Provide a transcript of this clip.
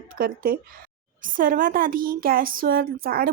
करते. सर्वात आधी गॅसवर जाड.